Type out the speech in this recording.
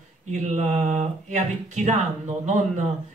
e arricchiranno non